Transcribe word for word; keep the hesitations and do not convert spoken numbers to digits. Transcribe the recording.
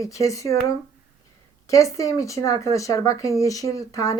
Kesiyorum. Kestiğim için arkadaşlar bakın yeşil tane.